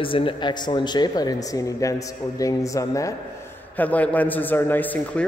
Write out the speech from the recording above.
Is in excellent shape. I didn't see any dents or dings on that. Headlight lenses are nice and clear.